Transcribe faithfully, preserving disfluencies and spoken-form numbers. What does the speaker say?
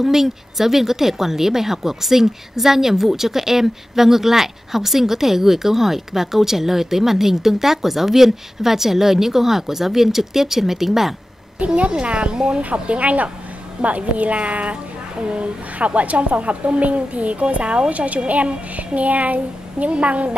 Thông minh, giáo viên có thể quản lý bài học của học sinh, giao nhiệm vụ cho các em và ngược lại, học sinh có thể gửi câu hỏi và câu trả lời tới màn hình tương tác của giáo viên và trả lời những câu hỏi của giáo viên trực tiếp trên máy tính bảng. Thích nhất là môn học tiếng Anh ạ, bởi vì là học ở trong phòng học thông minh thì cô giáo cho chúng em nghe những băng.